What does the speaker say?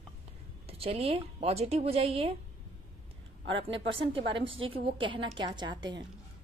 तो चलिए पॉजिटिव हो जाइए और अपने पर्सन के बारे में सोचिए कि वो कहना क्या चाहते हैं।